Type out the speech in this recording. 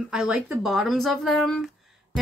I like the bottoms of them.